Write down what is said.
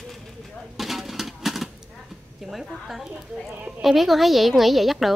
Chừng mấy phút ta? Em biết con thấy vậy, con nghĩ vậy chắc được.